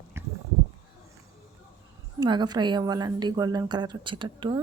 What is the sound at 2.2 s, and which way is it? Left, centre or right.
A woman's voice, centre.